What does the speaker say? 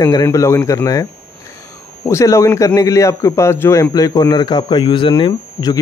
संग्रहण पर लॉगिन करना है। उसे लॉगिन करने के लिए आपके पास जो एम्प्लॉय कॉर्नर का आपका यूज़र नेम जो कि